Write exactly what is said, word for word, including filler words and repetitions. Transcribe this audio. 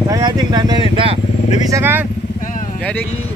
Saya aja yang dandanin. Dah, udah bisa kan? Jadi.